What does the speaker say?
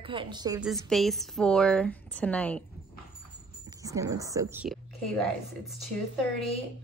Cut and shaved his face for tonight. He's gonna look so cute. Okay, you guys, it's 2:30.